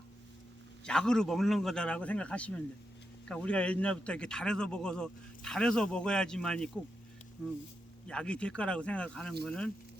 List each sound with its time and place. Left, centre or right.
0.9 s a man's voice: centre
8.0 s a man's voice: centre